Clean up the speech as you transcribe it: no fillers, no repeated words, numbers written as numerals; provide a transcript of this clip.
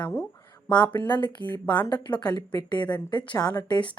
మా పిల్లలకి బాండట్లో కలిపి పెట్టేదంటే చాలా టేస్ట్.